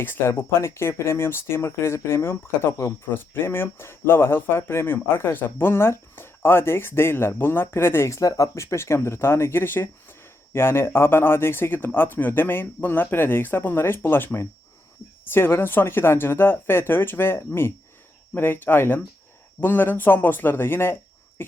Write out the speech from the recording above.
X'ler bu Panic Cave Premium, Steamer Crazy Premium, Catacomb Frost Premium, Lava Hellfire Premium. Arkadaşlar, bunlar ADX değiller. Bunlar Pre-DX'ler, 65 gemdir tane girişi. Yani "Aa, ben ADX'e girdim, atmıyor" demeyin. Bunlar Pre-DX'ler. Bunlara hiç bulaşmayın. Silver'ın son iki dungeon'ı da FT3 ve Mirage Island. Bunların son bossları da yine.